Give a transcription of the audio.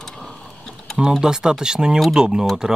Но достаточно неудобно вот.